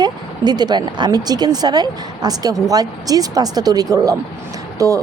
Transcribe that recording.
দিতে পারেন। আমি চিকেন ছাড়াই আজকে white cheese pasta তৈরি করলাম। তো।